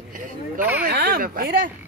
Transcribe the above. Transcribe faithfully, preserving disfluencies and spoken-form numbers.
Ah, mira.